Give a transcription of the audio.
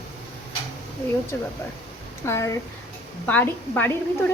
এই হচ্ছে ব্যাপার। আর বাড়ির ভিতরে।